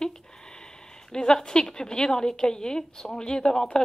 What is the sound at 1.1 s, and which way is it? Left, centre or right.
Speech, centre.